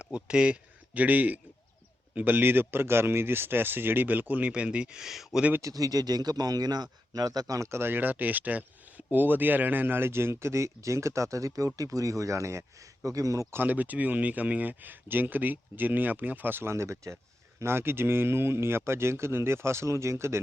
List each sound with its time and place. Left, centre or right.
0.0 s speech: centre
5.5 s speech: right
7.7 s a man's voice: right
13.5 s speech: right
16.7 s a man's voice: right